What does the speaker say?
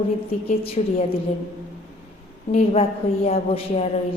বুড়ির দিকে ছুড়িয়া দিলেন। নির্বাক হইয়া বসিয়া রহিলেন।